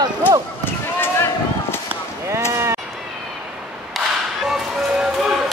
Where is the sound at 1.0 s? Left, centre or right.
Left.